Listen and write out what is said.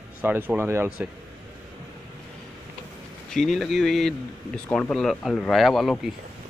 16.5 रियाल से। चीनी लगी हुई है डिस्काउंट पर अल राया वालों की।